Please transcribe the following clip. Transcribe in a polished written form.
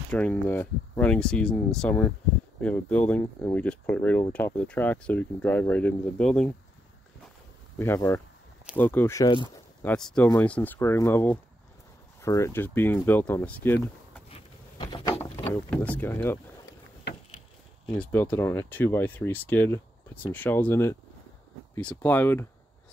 During the running season in the summer, we have a building and we just put it right over top of the track so we can drive right into the building. We have our loco shed. That's still nice and square and level for it just being built on a skid. I open this guy up. He just built it on a 2x3 skid, put some shells in it, piece of plywood.